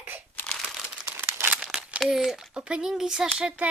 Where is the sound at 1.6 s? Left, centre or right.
Centre.